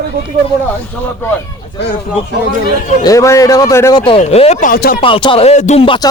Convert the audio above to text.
ক্ষতি করবো না ইনশাল্লাহ। এ ভাই, এটা কত? এটা কত? এ পালসার, পালসার, এ দুম বাচ্চা।